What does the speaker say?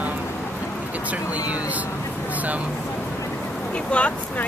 You could certainly use some. He walks nice.